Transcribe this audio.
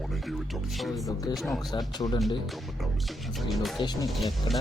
So ఈ location ఒకసారి చూడండి. అసలు ఈ లొకేషన్ ఎక్కడ?